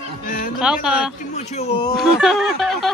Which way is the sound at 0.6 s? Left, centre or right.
Centre.